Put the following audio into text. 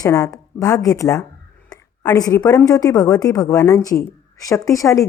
भाग घेतला आणि श्री परमज्योती भगवती भगवानांची शक्तिशाली.